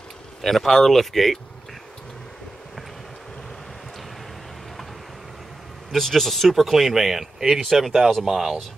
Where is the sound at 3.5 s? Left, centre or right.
Centre.